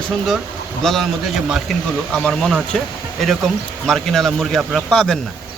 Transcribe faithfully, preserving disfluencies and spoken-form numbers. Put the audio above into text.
সুন্দর গলার মধ্যে যে মার্কিনগুলো, আমার মনে হচ্ছে এরকম মার্কিন আলা মুরগি আপনারা পাবেন না।